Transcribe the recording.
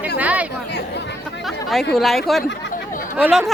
หลายคู่หลายคน โอ้ ลง